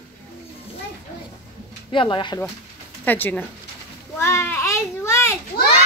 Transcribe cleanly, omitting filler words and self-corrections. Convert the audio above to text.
يلا يا حلوة تجينا. What is what?